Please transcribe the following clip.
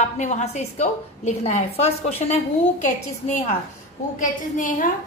आपने वहां से इसको लिखना है। फर्स्ट क्वेश्चन है who catches Neha. Who catches Neha?